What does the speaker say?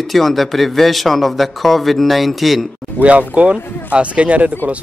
On the prevention of the COVID-19. We have gone as Kenya Red Cross.